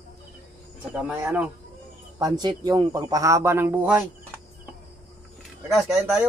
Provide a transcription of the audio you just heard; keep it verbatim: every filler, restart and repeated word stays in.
At saka may ano, pansit yung pangpahaba ng buhay. Guys, kain tayo.